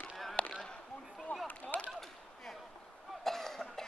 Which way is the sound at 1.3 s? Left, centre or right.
Left.